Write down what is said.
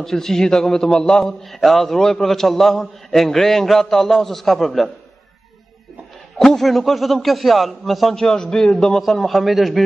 Cilësi që i takon vetëm Allahut, e adhuroje përveç Allahun, e ngreje në gradë të Allahut se s'ka problem. Kufri nuk është vetëm kjo fjalë, me thonë që është bir, domethënë Muhamedi është bir.